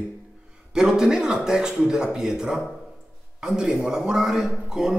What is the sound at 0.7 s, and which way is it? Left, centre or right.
A man's voice, centre.